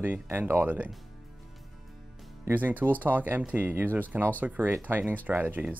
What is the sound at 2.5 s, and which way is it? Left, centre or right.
Speech, right.